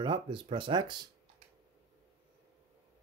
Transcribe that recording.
It up is press X.